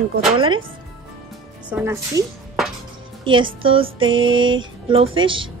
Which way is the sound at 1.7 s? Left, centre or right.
Centre.